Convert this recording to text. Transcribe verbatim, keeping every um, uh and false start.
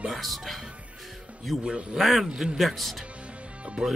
Master, you will land the next.